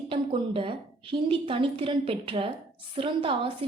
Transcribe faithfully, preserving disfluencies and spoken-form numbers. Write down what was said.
திட்டம் கொண்ட ஹிந்தி தனித்திறன் பெற்ற சிறந்த ஆசிரியர்.